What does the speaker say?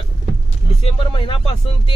December महिन्यापासून ते.